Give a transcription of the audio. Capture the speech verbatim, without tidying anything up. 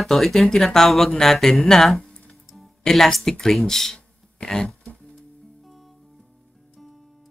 To, ito yung tinatawag natin na elastic range. Yan.